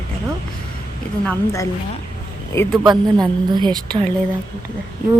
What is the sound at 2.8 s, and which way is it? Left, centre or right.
A woman's voice, centre.